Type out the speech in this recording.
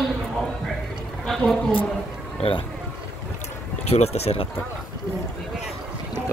Mira. Qué chulo está ese rato.